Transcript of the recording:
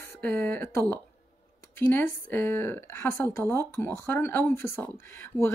اتطلقوا، في ناس حصل طلاق مؤخرا أو انفصال.